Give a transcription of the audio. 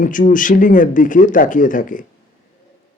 চু সিলিংয়ের দিকে তাকিয়ে থাকে।